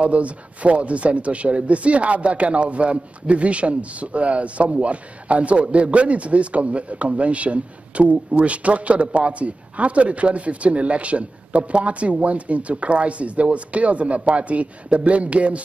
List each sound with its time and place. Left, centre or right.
0.0 s speech: right